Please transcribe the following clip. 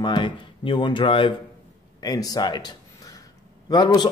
My Nuvon drive inside. That was